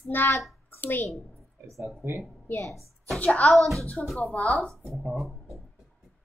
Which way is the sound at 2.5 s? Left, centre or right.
Left.